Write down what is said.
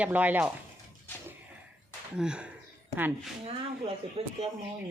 ยบร้อยแล้ว หั่น งาม เพื่อจะเป็นแก้มมือ